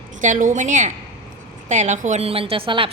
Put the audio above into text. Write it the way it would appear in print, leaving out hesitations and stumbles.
จะรู้ไหมเนี่ย แต่ละคนมันจะสลับ